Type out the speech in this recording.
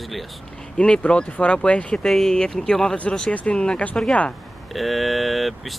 Λίας. Είναι η πρώτη φορά που έρχεται η εθνική ομάδα της Ρωσίας στην Καστοριά;